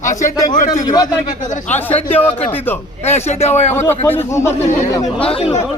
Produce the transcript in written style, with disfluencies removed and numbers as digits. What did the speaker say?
ಆ ಶೆಡ್ ಹೆಂಗ್ ಕಟ್ಟಿದ್ರು? ಆ ಶೆಡ್ ಯಾವಾಗ ಕಟ್ಟಿದ್ದು? ಏ, ಶೆಡ್ ಯಾವತ್ತು ಕಟ್ಟಿದ್ದು?